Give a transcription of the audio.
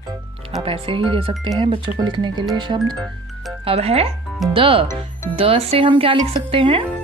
आप ऐसे ही दे सकते हैं बच्चों को लिखने के लिए शब्द। अब है the. The से हम क्या लिख सकते हैं?